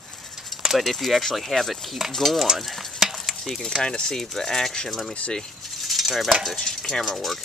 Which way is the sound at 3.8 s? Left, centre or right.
Left.